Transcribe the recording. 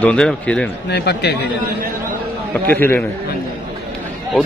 दोंदे ने खीरे ने? नहीं, पक्के खीरे। पक्के खीरे ने।